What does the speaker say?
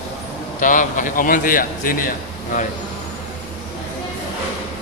ဒါကအောင်မန်းဈေးရဈေးနေရငါးတယ်။